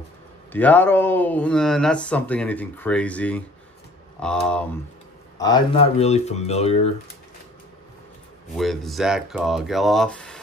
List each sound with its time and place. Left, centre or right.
0.5 s speech: centre
5.4 s speech: centre
8.5 s speech: centre